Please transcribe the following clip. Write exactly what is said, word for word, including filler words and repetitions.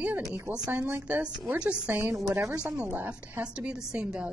We have an equal sign like this, we're just saying whatever's on the left has to be the same value.